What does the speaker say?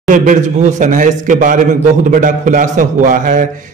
जो बृजभूषण है इसके बारे में बहुत बड़ा खुलासा हुआ है।